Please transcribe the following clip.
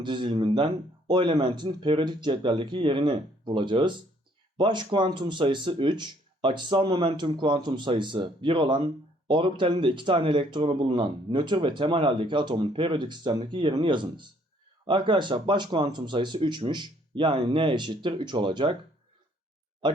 Diziliminden o elementin periyodik cetveldeki yerini bulacağız. Baş kuantum sayısı 3, açısal momentum kuantum sayısı 1 olan, orbitalinde 2 tane elektronu bulunan nötr ve temel haldeki atomun periyodik sistemdeki yerini yazınız. Arkadaşlar, baş kuantum sayısı 3'müş. Yani N eşittir 3 olacak.